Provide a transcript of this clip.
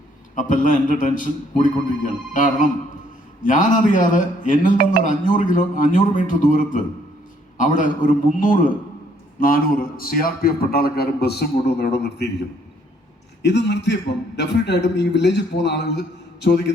അപ്പം എല്ലാം എന്റെ ടെൻഷൻ കൂടിക്കൊണ്ടിരിക്കുകയാണ്. കാരണം ഞാനറിയാതെ എന്നിൽ നിന്നൊരു 500 മീറ്റർ ദൂരത്ത് അവിടെ ഒരു 300-400 CRPF പട്ടാളക്കാരും ബസ്സും കൊണ്ടുവന്ന് അവിടെ നിർത്തിയിരിക്കുന്നു. ഇത് നിർത്തിയപ്പം ഡെഫിനറ്റായിട്ടും ഈ വില്ലേജിൽ പോകുന്ന ആളുകൾ ചോദിക്കുന്ന.